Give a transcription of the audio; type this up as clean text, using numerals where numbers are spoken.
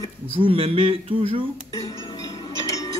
Vous m'aimez toujours?